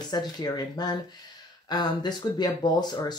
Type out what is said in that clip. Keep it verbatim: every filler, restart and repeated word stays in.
Sagittarian man. Um, this could be a boss or a